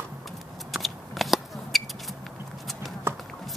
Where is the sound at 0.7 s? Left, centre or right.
Centre.